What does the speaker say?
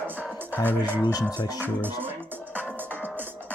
High resolution textures.